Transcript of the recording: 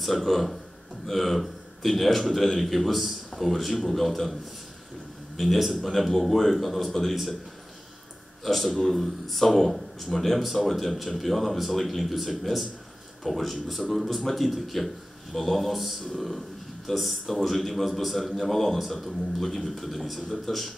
Sako, tai neaišku, treneriai, kai bus po varžybų, gal ten minėsit mane bloguoju, ką nors padarysi. Aš sakau, savo žmonėm, savo tiem čempionam visąlaik linkiu sėkmės. Po varžybų, sakau, ir bus matyti, kiek malonus tas tavo žaidimas bus ar nemalonus, ar tu mum blogybių pridarysi. Bet aš